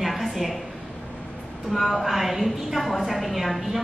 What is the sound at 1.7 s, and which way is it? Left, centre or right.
A woman's voice, centre.